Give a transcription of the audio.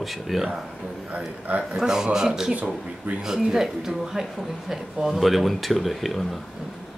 Yeah. Then I tell her Because she then so we bring her here She like to hide food inside for a long time. But they won't tilt the head one lah.